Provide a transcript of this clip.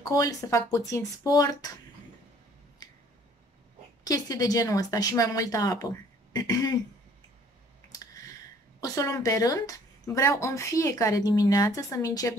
Alcool, să fac puțin sport, chestii de genul ăsta și mai multă apă. O să o luăm pe rând. Vreau în fiecare dimineață să-mi încep